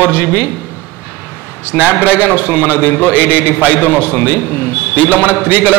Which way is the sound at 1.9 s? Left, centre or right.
Left.